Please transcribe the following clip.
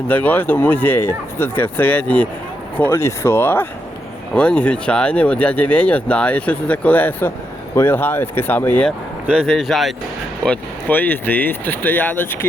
Дорожному музеї. Що таке всередині колесо? Воно незвичайне. От дядя Веня знає, що це за колесо, бо в Єлгаві таке саме є. Туди заїжджають от поїзди з стояночки.